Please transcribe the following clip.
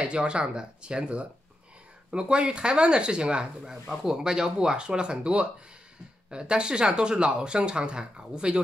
交上的前责。那么关于台湾的事情啊，对吧？包括我们外交部啊说了很多，但事实上都是老生常谈啊，无非就。